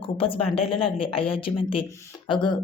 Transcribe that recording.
खूपच भांडायला लागले. आई आजी म्हणते, अगं.